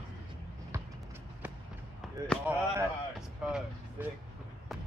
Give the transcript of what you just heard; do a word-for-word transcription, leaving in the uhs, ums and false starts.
Good. Oh, nice cut. Sick.